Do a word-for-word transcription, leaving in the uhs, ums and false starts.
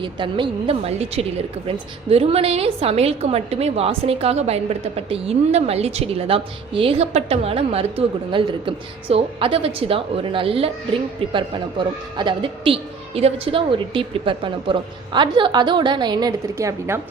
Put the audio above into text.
தன்மை இந்த மல்லிச்செடியில் இருக்குது ஃப்ரெண்ட்ஸ். வெறுமனே சமையலுக்கு மட்டுமே வாசனைக்காக பயன்படுத்தப்பட்ட இந்த மல்லிச்செடியில் தான் ஏகப்பட்டமான மருத்துவ குணங்கள் இருக்குது. ஸோ அதை வச்சு தான் ஒரு நல்ல ட்ரிங்க் ப்ரிப்பேர் பண்ண போகிறோம். அதாவது டீ. இதை வச்சு தான் ஒரு டீ ப்ரிப்பேர் பண்ண போகிறோம். அது அதோட நான் என்ன எடுத்திருக்கேன் அப்படின்னா,